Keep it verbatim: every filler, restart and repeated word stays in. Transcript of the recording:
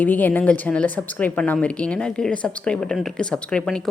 தெய்வீக எண்ணங்கள் சேனலை சப்ஸ்கிரைப் பண்ணாமல் இருக்கீங்கன்னா கீழே சப்ஸ்கிரைப் பட்டன் இருக்குது, சப்ஸ்கிரைப் பண்ணிக்கோ.